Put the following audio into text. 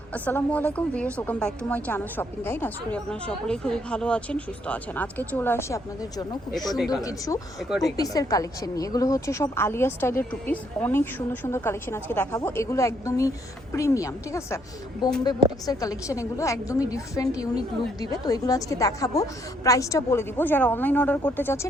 আসসালামু আলাইকুম viewers, welcome back to my channel Shopping Guide. আশা করি আপনারা সকলেই খুবই ভালো আছেন, সুস্থ আছেন। আজকে চলে আসি আপনাদের জন্য খুব সুন্দর কিছু টু পিসের কালেকশন নিয়ে। এগুলো হচ্ছে সব আলিয়া স্টাইলের টু পিস। অনেক সুন্দর সুন্দর কালেকশন আজকে দেখাবো। এগুলো একদমই প্রিমিয়াম, ঠিক আছে? বোম্বে বুটিক্সের কালেকশন, এগুলো একদমই different unique look দিবে। তো এগুলো আজকে দেখাবো, প্রাইসটা বলে দিব। যারা অনলাইন অর্ডার করতে চাচ্ছেন।